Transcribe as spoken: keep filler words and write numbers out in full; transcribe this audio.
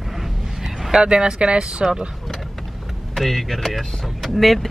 Käytiin äsken Essolla. Tiikeri Esso. Niin.